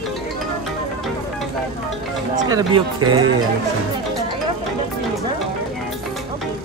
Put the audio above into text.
It's gonna be okay, Alexa. Yes.